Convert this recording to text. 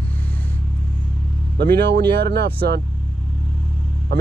Let me know when you had enough, son.